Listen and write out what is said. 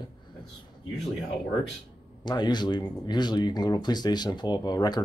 That's usually how it works. Not usually. Usually you can go to a police station and pull up a record.